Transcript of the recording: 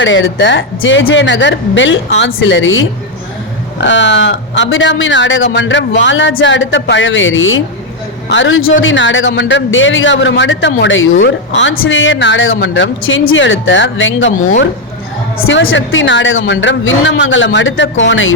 அடுத்த JJ நகர் bell ancillary, Abirami நாடக மன்றம் வாலாஜா அடுத்த பழவேரி, அருள்ஜோதி நாடக மன்றம் தேவிகாபுரம் அடுத்த மொடையூர், ஆஞ்சநேயர் நாடக மன்றம் செஞ்சி அடுத்த வெங்கமூர், சிவசக்தி நாடக மன்றம் விண்ணமங்கலம் அடுத்த கோணையூர்.